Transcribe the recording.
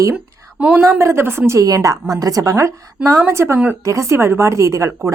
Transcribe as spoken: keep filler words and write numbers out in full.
മൂന്നാം പിറ ദിവസം ചെയ്യേണ്ട മന്ത്രജപങ്ങൾ, നാമജപങ്ങൾ, രഹസ്യ വഴിപാട് രീതികൾ കൂടാതെ.